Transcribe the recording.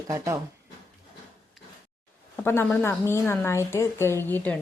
കേട്ടോ. അപ്പം നമ്മൾ മീൻ നന്നായിട്ട് കഴുകിയിട്ടുണ്ട്.